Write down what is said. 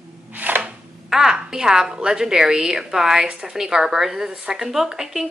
We have Legendary by Stephanie Garber. This is the second book, I think.